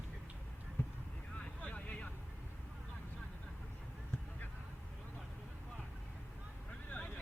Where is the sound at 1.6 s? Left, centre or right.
Left.